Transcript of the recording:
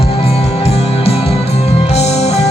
(no speech)